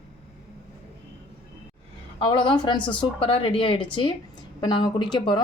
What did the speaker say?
அவ்வளோதான் ஃப்ரெண்ட்ஸ், சூப்பராக ரெடி ஆகிடுச்சு. இப்போ நாங்கள் குடிக்க போகிறோம்.